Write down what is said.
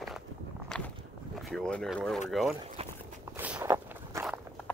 If you're wondering where we're going.